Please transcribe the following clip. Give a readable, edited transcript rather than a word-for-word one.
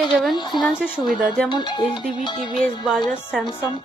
পেয়ে যাবেন ফিনান্সের সুবিধা, যেমন HDB, TVS, Bajaj, Samsung.